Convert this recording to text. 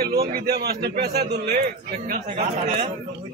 লঙ্গি দিয়ে মাছটা পেঁচায় ধরলে।